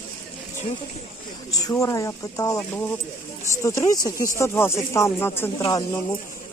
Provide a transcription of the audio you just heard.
Вчора я питала, було 130 і 120 там на центральному.